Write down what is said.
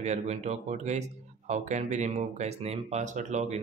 We are going to talk about guys how can we remove guys name password lock in.